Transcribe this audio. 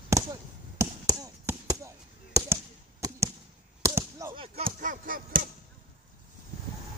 7, 1, 2, 3, 4, 5, Come, come, come, come.